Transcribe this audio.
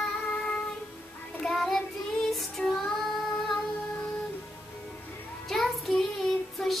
I gotta be strong. Just keep pushing.